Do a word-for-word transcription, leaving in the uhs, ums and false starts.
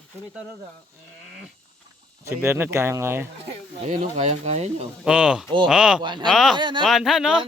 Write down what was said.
Si Bernard kayang-kaya. Ayun oh, kayang-kaya niyo. Oh, oh, Oh, one hand pa yan, ha? oh, one hand, oh.